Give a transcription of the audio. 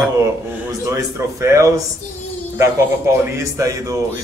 Os dois troféus da Copa Paulista e do